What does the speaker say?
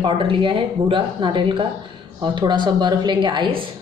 Powder लिया है, बूरा नारियल का, और थोड़ा सा बर्फ़ लेंगे, आइस।